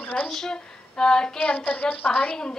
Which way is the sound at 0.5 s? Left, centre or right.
Centre.